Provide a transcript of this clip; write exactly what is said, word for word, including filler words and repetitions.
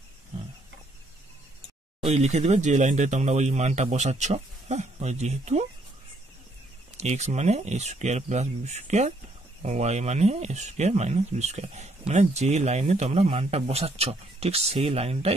ওই লিখে দেবে যে লাইনটায় তোমরা ওই মানটা বসাচ্ছ। হ্যাঁ, ওই যেহেতু এক্স মানে a square plus b square, y মানে a square minus b square, মানে যে লাইনে তোমরা মানটা বসাচ্ছ ঠিক সেই লাইনটাই।